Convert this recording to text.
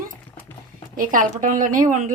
ఈ కలపడంలోని ఉండలు.